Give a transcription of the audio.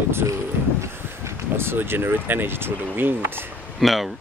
To also generate energy through the wind. No.